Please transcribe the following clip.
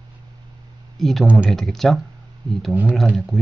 이동을 해야 되겠죠? 이동을 하고요.